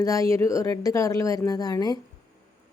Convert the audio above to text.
ഇതാ ഈ ഒരു റെഡ് കളറിൽ വരുന്നതാണ്.